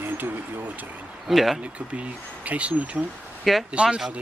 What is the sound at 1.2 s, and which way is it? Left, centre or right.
Speech, centre.